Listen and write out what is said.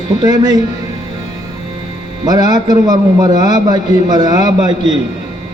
ખૂટે નહીં. મારે આ કરવાનું, મારે આ બાકી, મારે આ બાકી.